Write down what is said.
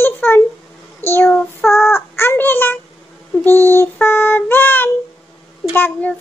Telephone, U for umbrella, V for van, W.